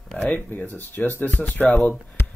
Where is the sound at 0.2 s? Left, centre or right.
Left.